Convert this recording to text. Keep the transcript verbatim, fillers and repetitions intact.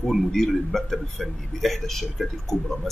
يكون مدير للمكتب الفني بإحدى الشركات الكبرى.